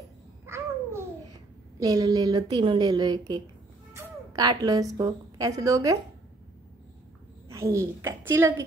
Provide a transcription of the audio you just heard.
ले लो ले लो, तीनों ले लो एक एक, काट लो इसको। कैसे दोगे? भाई कच्ची लौकी।